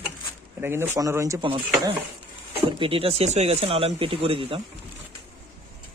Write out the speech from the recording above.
এটা কিন্তু 15 ইঞ্চি 15 ফুট। হ্যাঁ, তোর পেটিটা শেষ হয়ে গেছে, নাহলে আমি পেটি করে দিতাম।